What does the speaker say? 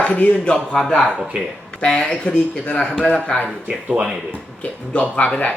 คดีมันยอมความได้ โอเค แต่ไอ้คดีเจตนาทำร้ายร่างกายนี่ เจ็บตัวนี่ดิ ยอมความไม่ได้